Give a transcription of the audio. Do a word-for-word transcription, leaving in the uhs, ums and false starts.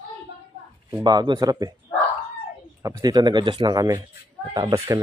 Bago, sarap eh. Tapos dito nag-adjust lang kami. Natabas kami.